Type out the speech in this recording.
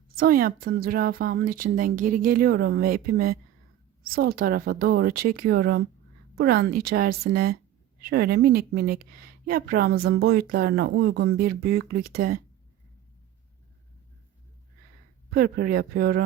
Son yaptığım zürafamın içinden geri geliyorum ve ipimi sol tarafa doğru çekiyorum. Buranın içerisine şöyle minik minik yaprağımızın boyutlarına uygun bir büyüklükte pırpır yapıyorum.